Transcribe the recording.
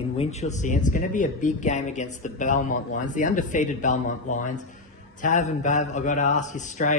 In Winchelsea. It's going to be a big game against the Belmont Lions, the undefeated Belmont Lions. Tav and Bav, I've got to ask you straight